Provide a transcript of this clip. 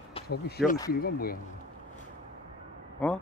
저기 신길가 뭐야? 어?